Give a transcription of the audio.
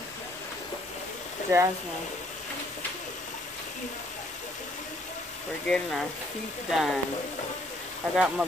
Jasmine. We're getting our feet done. I got my